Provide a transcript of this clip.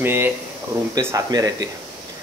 में रूम पे साथ में रहते।